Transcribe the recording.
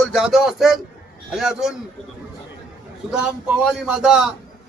जाधव असेल आणि अजून सुदाम पवाली माझा.